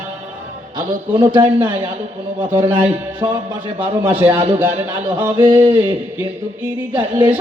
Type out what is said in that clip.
আলু কোনো টাইম নাই, আলু কোনো বছর নাই, সব মাসে 12 মাসে আলু গাড়েন আলু হবে, কিন্তু ইরি গাড়লে।